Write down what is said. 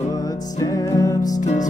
Footsteps to the